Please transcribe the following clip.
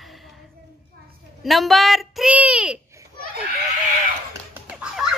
Number 3.